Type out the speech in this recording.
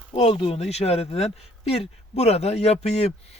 Olduğunu işaret eden bir burada yapıyı.